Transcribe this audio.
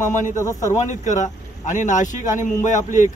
मामानी तसं सर्वांनीच करा आणि नाशिक आणि मुंबई आपली एक.